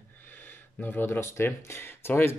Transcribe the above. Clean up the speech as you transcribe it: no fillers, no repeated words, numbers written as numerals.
Nowe odrosty. Co jest